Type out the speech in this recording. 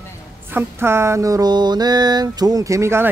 3탄으로는 좋은 개미가 하나.